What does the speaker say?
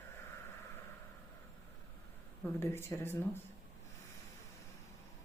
Вдих через нос.